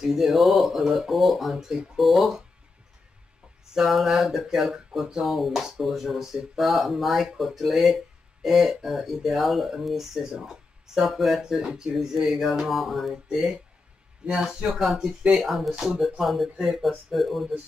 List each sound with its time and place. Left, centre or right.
0.0 s speech: centre
3.8 s speech: centre
15.7 s speech: centre
16.2 s speech: centre